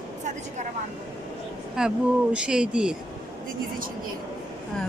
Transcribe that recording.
Sadece karavan bu. Ha, bu şey değil. Deniz için değil. Ha.